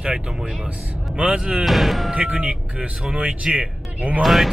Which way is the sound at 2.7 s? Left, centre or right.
Right.